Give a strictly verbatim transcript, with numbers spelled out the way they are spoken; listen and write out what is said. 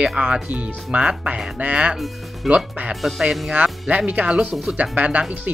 ART Smart แปด นะฮะ ลด แปดเปอร์เซ็นต์ครับ และมีการลดสูงสุดจากแบรนด์ดังอีก